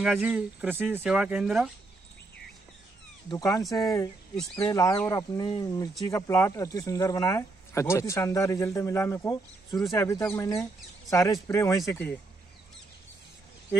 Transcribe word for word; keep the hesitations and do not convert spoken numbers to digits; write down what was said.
जी कृषि सेवा केंद्र दुकान से स्प्रे लाए और अपनी मिर्ची का प्लाट अति सुंदर बनाए। बहुत ही अच्छा, शानदार रिजल्ट मिला मेरे को। शुरू से अभी तक मैंने सारे स्प्रे वहीं से किए।